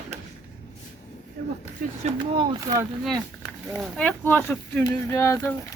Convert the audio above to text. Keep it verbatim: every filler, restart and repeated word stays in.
Ще Богу тато, не. Да. А я квасок півню взяла.